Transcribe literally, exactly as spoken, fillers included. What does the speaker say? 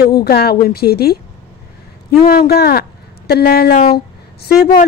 ဦးကဝင်ဖြေသည်။ ညိုအောင်က တလန်းလုံးဆေးပေါ်။